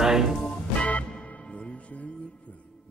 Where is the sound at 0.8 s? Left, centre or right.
Left.